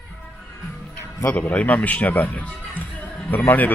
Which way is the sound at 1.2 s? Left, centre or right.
Left.